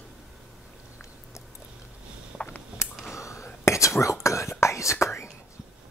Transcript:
It's real good ice cream.